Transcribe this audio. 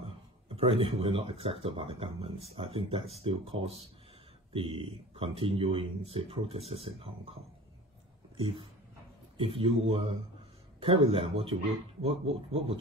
Apparently were not accepted by the governments. I think that still caused the continuing, say, protests in Hong Kong. If you were Carrie Lam, what would